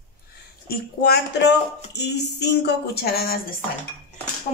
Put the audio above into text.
Y 4 y 5 cucharadas de sal.